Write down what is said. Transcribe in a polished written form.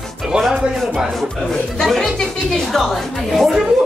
Оренда є нормально. За 30 тисяч доларів. Може бути.